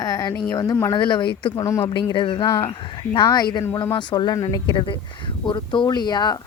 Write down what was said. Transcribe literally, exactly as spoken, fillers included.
நீங்கள் வந்து மனதில் வைத்துக்கணும் அப்படிங்கிறது தான் நான் இதன் மூலமாக சொல்ல நினைக்கிறது. ஒரு தோழியாக.